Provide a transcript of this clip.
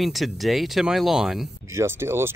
Today to my lawn, just to illustrate.